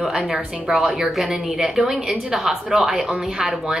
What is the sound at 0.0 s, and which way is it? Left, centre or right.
A woman's voice, centre.